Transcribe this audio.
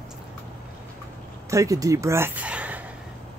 Take a deep breath.